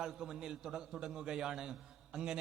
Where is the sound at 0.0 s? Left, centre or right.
Centre.